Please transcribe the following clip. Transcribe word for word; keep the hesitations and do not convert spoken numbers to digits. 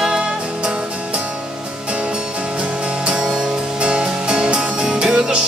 Build a